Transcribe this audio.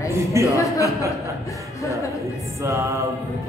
Yeah, it's.